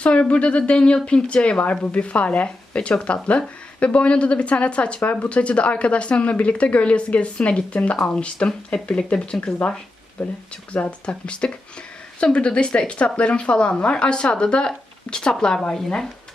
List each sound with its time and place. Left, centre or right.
0.0 s speech: left
7.9 s speech: left
10.8 s speech: left
15.7 s speech: centre